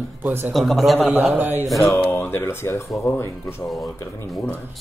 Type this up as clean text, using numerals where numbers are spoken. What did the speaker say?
Puede ser con capacidad para pararlo. Pero de velocidad de juego, incluso creo que ninguno, ¿eh?